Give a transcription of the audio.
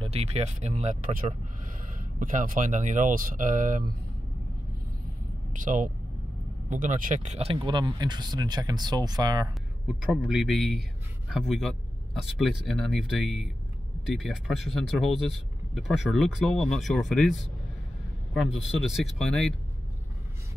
The DPF inlet pressure, we can't find any of those. So we're going to check. I think what I'm interested in checking so far would probably be, have we got a split in any of the DPF pressure sensor hoses? The pressure looks low, I'm not sure if it is. Grams of soot is 6.8.